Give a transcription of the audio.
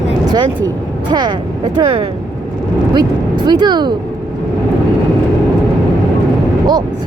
20, 10, return. We do.